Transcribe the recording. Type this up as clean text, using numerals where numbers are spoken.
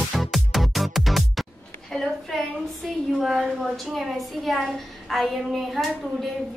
Hello friends, you are watching MSc Gyan. I am Neha. Today